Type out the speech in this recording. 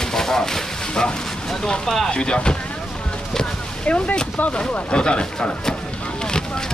包包，来，收掉。欸，阮买一包就好啊。好，等下，等下。